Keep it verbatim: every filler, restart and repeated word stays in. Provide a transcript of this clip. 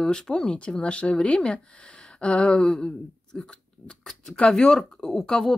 Вы ж помните, в наше время э, ковер у кого